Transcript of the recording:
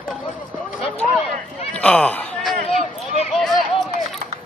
Oh.